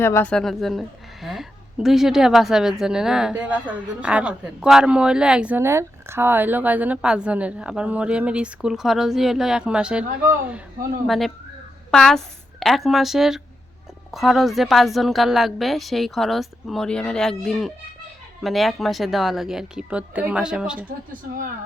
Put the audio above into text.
বাঁচানোর জন্য। হ্যাঁ, 200 টাকা বাঁচাবের জন্য না। আর কর্ম হইলো একজনের, খাওয়া হইলো কয়জনের, পাঁচজনের। আবার মরিয়মের স্কুল খরচই হইলো এক মাসের, মানে এক মাসের খরচ যে পাঁচজনকার লাগবে সেই খরচ মরিয়মের একদিন মানে এক মাসে দেওয়া লাগে আর কি, প্রত্যেক মাসে মাসে।